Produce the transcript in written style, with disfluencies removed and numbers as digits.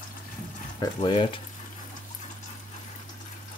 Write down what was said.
Bit weird.